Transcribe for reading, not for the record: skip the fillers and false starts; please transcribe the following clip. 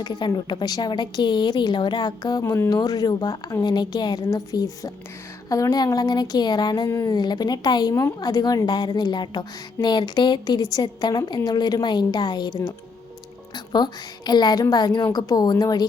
ഒക്കെ കണ്ടു കേട്ടോ. പക്ഷെ അവിടെ കയറിയില്ല. ഒരാൾക്ക് 300 രൂപ അങ്ങനെയൊക്കെയായിരുന്നു ഫീസ്. അതുകൊണ്ട് ഞങ്ങളങ്ങനെ കയറാനൊന്നും നിന്നില്ല. പിന്നെ ടൈമും അധികം ഉണ്ടായിരുന്നില്ല കേട്ടോ. നേരത്തെ തിരിച്ചെത്തണം എന്നുള്ളൊരു മൈൻഡായിരുന്നു. അപ്പോൾ എല്ലാവരും പറഞ്ഞു നമുക്ക് പോകുന്ന വഴി.